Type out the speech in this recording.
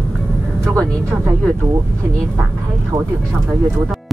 如果您正在阅读，请您打开头顶上的阅读灯。